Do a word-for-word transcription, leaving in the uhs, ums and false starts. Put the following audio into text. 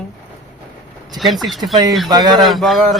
Chicken sixty five bagara. Bagara.